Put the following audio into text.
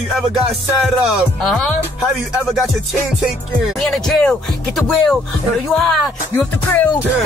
You ever got set up? Uh-huh. Have you ever got your chain taken? We in the drill, get the wheel. I know you high, you up the grill.